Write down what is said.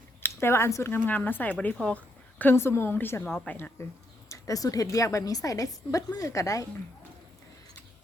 แต่ว่าอันสุดงามๆนะใส่บ่ได้พอครึ่งชั่วโมงที่ฉันเว้าไปนะเออแต่สุดเฮ็ดเวียกแบบนี้ใส่ได้เบิดมื้อก็ได้